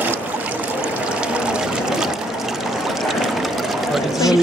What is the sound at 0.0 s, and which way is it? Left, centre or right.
Trickle, right.